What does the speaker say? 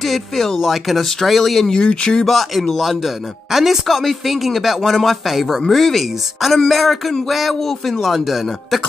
Did feel like an Australian YouTuber in London. And this got me thinking about one of my favourite movies, An American Werewolf in London. The